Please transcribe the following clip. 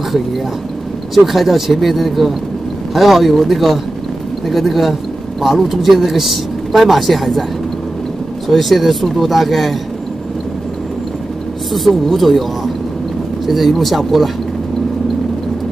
可言啊，就开到前面的那个，还好有那个马路中间的那个斑马线还在，所以现在速度大概45左右啊，现在一路下坡了。